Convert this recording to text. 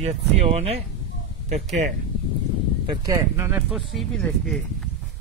Azione, perché non è possibile che